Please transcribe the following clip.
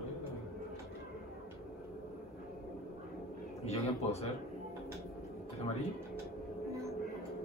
¿Y yo quién puedo ser? ¿El amarillo? No.